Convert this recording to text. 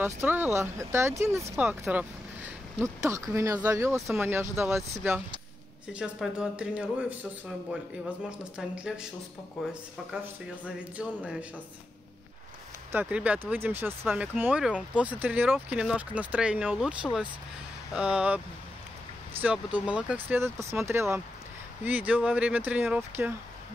Расстроила. Это один из факторов. Но так меня завело, сама не ожидала от себя. Сейчас пойду оттренирую всю свою боль, и, возможно, станет легче, успокоюсь. Пока что я заведенная сейчас. Так, ребят, выйдем сейчас с вами к морю. После тренировки немножко настроение улучшилось. Все обдумала как следует, посмотрела видео во время тренировки.